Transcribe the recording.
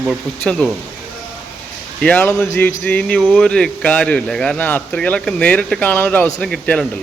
പുച്ഛം തോന്നുന്നു. ഇയാളൊന്നും ജീവിച്ചിട്ട് ഇനി ഒരു കാര്യമില്ല. കാരണം അത്രകളൊക്കെ നേരിട്ട് കാണാനൊരു അവസരം കിട്ടിയാലുണ്ടല്ലോ.